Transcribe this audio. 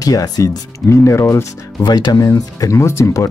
Acids, minerals, vitamins, and most importantly,